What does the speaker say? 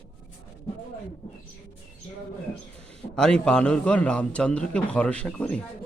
আর এই বানরগণ রামচন্দ্রকে ভরসা করে।